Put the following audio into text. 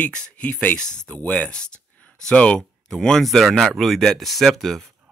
He faces the west. So the ones that are not really that deceptive.